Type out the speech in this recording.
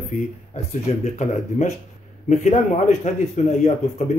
في السجن بقلعة دمشق. من خلال معالجة هذه الثنائيات وفق.